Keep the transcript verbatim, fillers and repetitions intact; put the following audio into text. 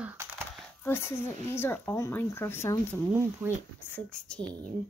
This is, these are all Minecraft sounds in one point sixteen.